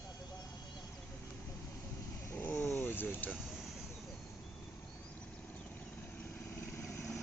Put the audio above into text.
ওই যে ওইটা।